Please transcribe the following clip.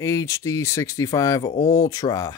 HD65 Ultra.